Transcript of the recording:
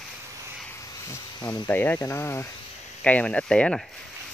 Rồi mình tỉa cho nó, cây này mình ít tỉa nè.